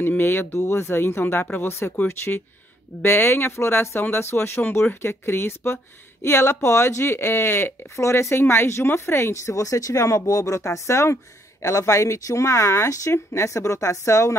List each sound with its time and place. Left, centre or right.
0.0 s speech: left